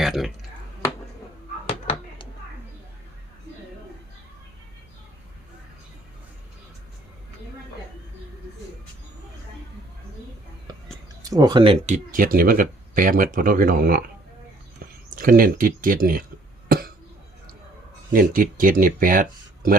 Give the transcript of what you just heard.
8 นี่ โอ้ คะแนนติด 7 นี่มันก็แปรหมดพอเนาะพี่น้องเนาะ คะแนนติด 7 นี่ เน้นติด 7 นี่แปรหม